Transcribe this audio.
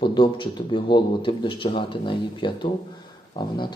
Подопче тобі голову, ти будеш чигати на її п'яту, а вона.